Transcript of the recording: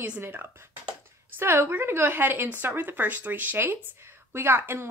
Using it up. So we're going to go ahead and start with the first three shades. We got